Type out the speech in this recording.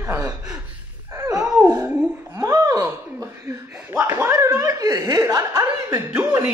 Oh, Mom, why did I get hit? I didn't even do anything.